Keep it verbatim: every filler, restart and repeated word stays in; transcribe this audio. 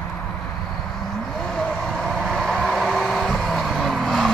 (no speech)